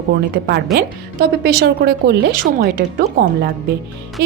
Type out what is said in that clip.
করে নিতে পারবেন, তবে প্রেশার করে করলে সময়টা একটু কম লাগবে।